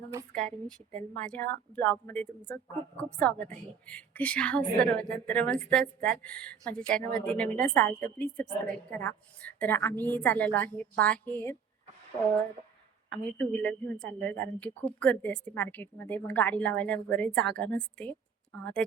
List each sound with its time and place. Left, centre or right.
0.3 s a woman's voice: right
0.9 s a woman's voice: centre
13.1 s a woman's voice: centre